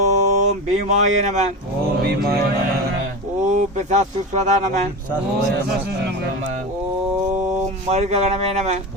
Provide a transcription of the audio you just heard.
ஓம் பீமாய நம. ஓம் பீமாய நம. ஓம் பிரசாசுஸ்வதா நம. ஓம் மருககணமே நம.